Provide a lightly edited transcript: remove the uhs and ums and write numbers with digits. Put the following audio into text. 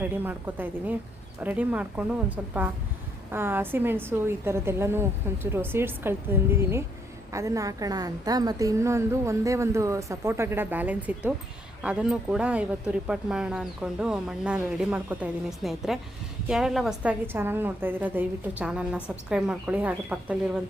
Ready ಮಾಡ್ಕೋತಾ ಇದ್ದೀನಿ. Ready ಮಾಡಿಕೊಂಡು ಒಂದು ಸ್ವಲ್ಪ ಹಸಿಮೆಣಸು ಈ ಥರದ್ದೆಲ್ಲನೂ ಒಂಚೂರು ಸೀಡ್ಸ್ಗಳು ತಂದಿದ್ದೀನಿ, ಅದನ್ನು ಹಾಕೋಣ ಅಂತ. ಮತ್ತು ಇನ್ನೊಂದು ಒಂದೇ ಒಂದು ಸಪೋಟ ಗಿಡ ಬ್ಯಾಲೆನ್ಸ್ ಇತ್ತು, ಅದನ್ನು ಕೂಡ ಇವತ್ತು ರಿಪೋರ್ಟ್ ಮಾಡೋಣ ಅಂದ್ಕೊಂಡು ಮಣ್ಣನ್ನು ರೆಡಿ ಮಾಡ್ಕೋತಾ ಇದ್ದೀನಿ. ಸ್ನೇಹಿತರೆ, ಯಾರೆಲ್ಲ ಹೊಸದಾಗಿ ಚಾನಲ್ ನೋಡ್ತಾ ಇದ್ದೀರಾ, ದಯವಿಟ್ಟು ಚಾನಲ್ನ ಸಬ್ಸ್ಕ್ರೈಬ್ ಮಾಡ್ಕೊಳ್ಳಿ. ಹಾಗೆ ಪಕ್ಕದಲ್ಲಿರುವಂಥ